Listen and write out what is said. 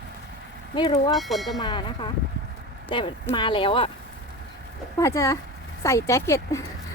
ไม่รู้ว่าฝนจะมานะคะ แต่มาแล้วอะ ว่าจะใส่แจ็คเก็ต